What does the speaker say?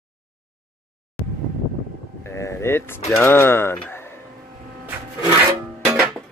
And it's done.